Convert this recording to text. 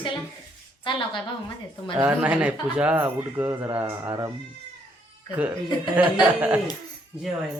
चला, चालला काय भाऊ मध्ये तुम्हाला? नाही नाही, पूजा उठ ग, जरा आराम. जेवायला.